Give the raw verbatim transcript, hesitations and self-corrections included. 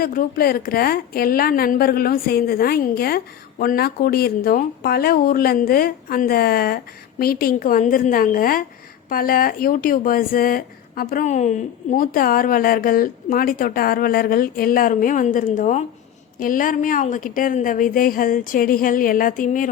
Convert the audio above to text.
இந்த குரூப்பில் இருக்கிற எல்லா நண்பர்களும் சேர்ந்து தான் இங்கே ஒன்றா கூடியிருந்தோம். பல ஊர்லேருந்து அந்த மீட்டிங்க்கு வந்திருந்தாங்க. பல யூடியூபர்ஸு, அப்புறம் மூத்த ஆர்வலர்கள், மாடித்தோட்ட ஆர்வலர்கள் எல்லாருமே வந்திருந்தோம். எல்லாருமே அவங்கக்கிட்ட இருந்த விதைகள், செடிகள் எல்லாத்தையுமே.